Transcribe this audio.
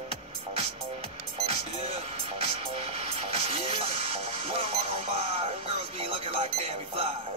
Yeah. Yeah. When I walk on by, girls be looking like damn he fly.